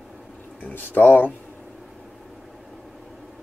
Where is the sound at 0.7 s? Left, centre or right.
Left.